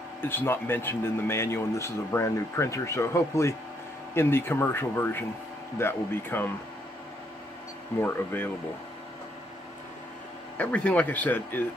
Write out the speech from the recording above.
It's not mentioned in the manual, and this is a brand new printer, so hopefully in the commercial version that will become more available. Everything, like I said,